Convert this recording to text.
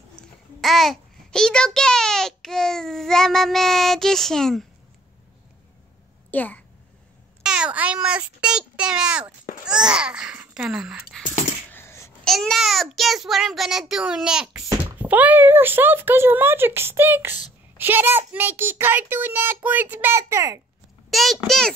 He's okay, 'cause I'm a magician. Yeah. Now I must take them out. Ugh. And now, guess what I'm gonna do next? Fire yourself, 'cause your magic stinks. Shut up, Mickey. Cartoon Network's better. Take this.